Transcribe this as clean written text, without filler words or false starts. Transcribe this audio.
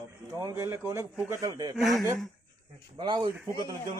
कौन गेले, कौन के फूकत हल कहां के बड़ा वो फूकत हल।